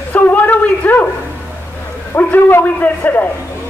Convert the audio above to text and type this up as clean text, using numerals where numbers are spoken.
So what do we do? We do what we did today.